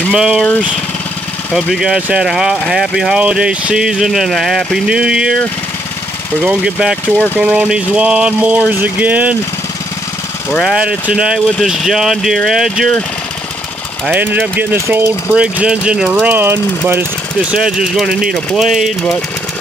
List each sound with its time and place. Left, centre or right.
0.1 s speech: centre
1.5 s speech: centre
6.4 s speech: centre
10.8 s speech: centre
14.1 s speech: right
15.3 s speech: centre; by 17.0 s right
17.6 s speech: centre